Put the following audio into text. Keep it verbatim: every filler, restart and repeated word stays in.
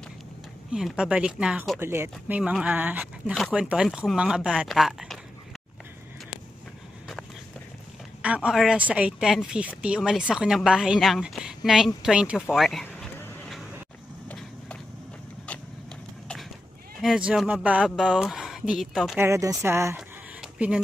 Yan, pabalik na ako ulit. May mga nakakwentuhan akong mga bata. Ang oras ay ten fifty. Umalis ako ng bahay ng nine twenty-four. Medyo mababaw dito, pero dun sa pinuntahan